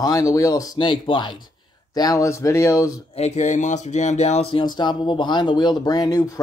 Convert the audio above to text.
Behind the wheel of Snakebite. Dallas Videos, aka Monster Jam Dallas, the Unstoppable, behind the wheel, the brand new